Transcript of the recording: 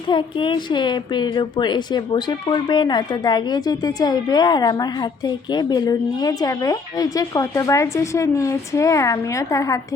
থাকে সে পিঁড়ির উপর এসে বসে পড়বে, নয়তো দাঁড়িয়ে যেতে চাইবে আর আমার হাত থেকে বেলুন নিয়ে যাবে। এই যে কতবার যে সে নিয়েছে, আর আমিও তার হাত থেকে।